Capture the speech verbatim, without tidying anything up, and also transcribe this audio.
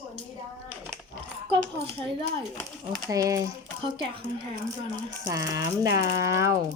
ก็พอใช้ได้อยู่ โอเค เขาแกะของแถมก่อนนะ สามดาว